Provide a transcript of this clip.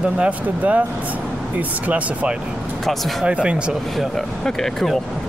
Then after that is classified. Classified. I think so, yeah. Okay, cool. Yeah.